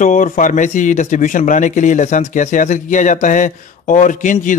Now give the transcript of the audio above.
Store, pharmacy, distribution बनाने के लिए लाइसेंस कैसे हासिल किया जाता है और किन चीज़ों।